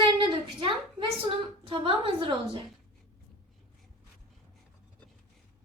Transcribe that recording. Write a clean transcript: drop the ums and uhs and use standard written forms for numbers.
Üzerine dökeceğim ve sunum tabağım hazır olacak.